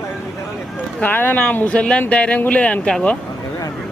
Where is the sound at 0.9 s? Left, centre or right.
Left.